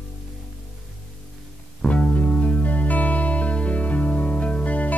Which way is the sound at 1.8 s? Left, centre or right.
Left.